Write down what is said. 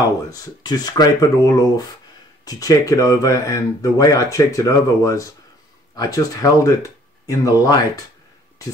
Hours to scrape it all off, to check it over. And the way I checked it over was I just held it in the light to